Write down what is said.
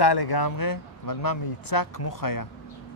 לגמרי, אבל מה, מאיצה כמו חיה.